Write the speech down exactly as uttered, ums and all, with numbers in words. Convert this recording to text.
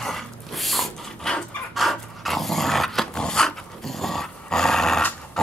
(no speech)